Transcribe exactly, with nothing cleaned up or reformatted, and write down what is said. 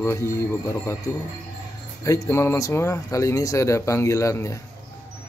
Warahmatullahi wabarakatuh. Baik teman-teman semua, kali ini saya ada panggilan ya.